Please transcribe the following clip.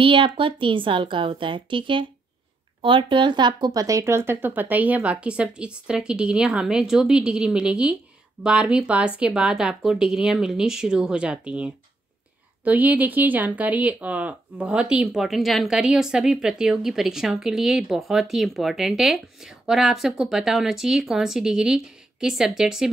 आपका 3 साल का होता है, ठीक है। और 12th आपको पता ही, 12th तक तो पता ही है, बाकी सब इस तरह की डिग्रियां हमें जो भी डिग्री मिलेगी 12वीं पास के बाद आपको डिग्रियां मिलनी शुरू हो जाती हैं। तो ये देखिए जानकारी बहुत ही इम्पोर्टेंट जानकारी है और सभी प्रतियोगी परीक्षाओं के लिए बहुत ही इम्पोर्टेंट है। और आप सबको पता होना चाहिए कौन सी डिग्री किस सब्जेक्ट से।